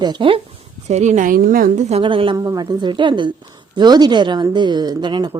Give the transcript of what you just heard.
சரி, நான் இனிமேல் வந்து சங்கடங்கள் நம்ப மாட்டேன்னு சொல்லிட்டு அந்த ஜோதிடரை வந்து தண்டனை.